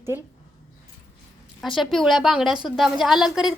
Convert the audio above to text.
अशा पिवळ्या बांगड्यासुद्धा म्हणजे अलंकरित.